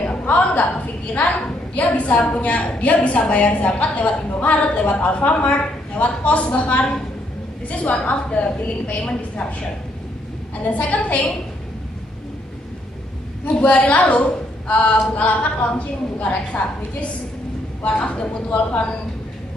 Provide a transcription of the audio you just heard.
Account, nggak kepikiran dia bisa bayar zakat lewat Indomaret, lewat Alfamart, lewat pos bahkan. This is one of the billing payment disruption. And the second thing, Februari lalu Bukalapak launching BukaReksa, which is one of the mutual fund.